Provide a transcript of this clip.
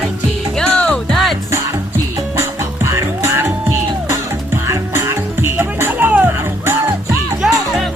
Go! Dance!